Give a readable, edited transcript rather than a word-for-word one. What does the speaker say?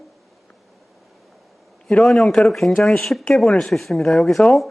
이런 형태로 굉장히 쉽게 보낼 수 있습니다. 여기서.